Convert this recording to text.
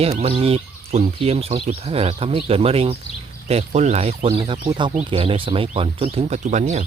มันมีฝุ่น PM 2.5 ทำให้เกิดมะเร็ง แต่คนหลายคนนะครับผู้เฒ่าผู้แก่ในสมัยก่อนจนถึงปัจจุบันเนี่ย